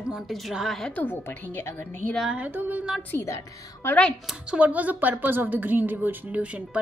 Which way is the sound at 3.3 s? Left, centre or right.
Left.